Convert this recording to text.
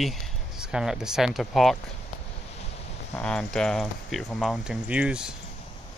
It's kind of like the center park, and beautiful mountain views.